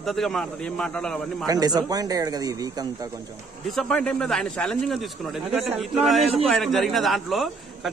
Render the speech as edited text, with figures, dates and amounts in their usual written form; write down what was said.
పద్ధతిగా మాట్లాడు, ఏం మాట్లాడాలి అవన్నీ మాట్లాడతారు. డిసప్పాయింట్ అయ్యాడు కదా ఈ వీక్ అంతా కొంచెం. డిసప్పాయింట్ ఏం లేదు, ఆయన ఛాలెంజింగ్ గా తీసుకున్నాడు. ఎందుకంటే గీతూ రాయలకు ఆయనకు జరిగిన దాంట్లో.